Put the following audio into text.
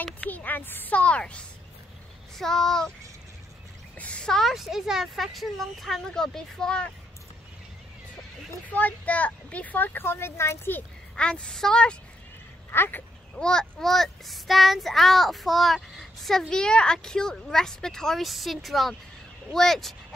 And SARS. So SARS is an infection long time ago, before COVID-19, and SARS what stands out for severe acute respiratory syndrome, which